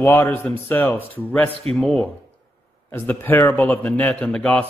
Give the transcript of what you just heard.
Waters themselves to rescue more, as the parable of the net in the Gospel.